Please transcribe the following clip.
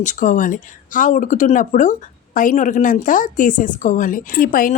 ఉంచుకోవాలి. ఆ ఉడుకుతున్నప్పుడు పైన ఉడకనంత తీసేసుకోవాలి. ఈ పైన.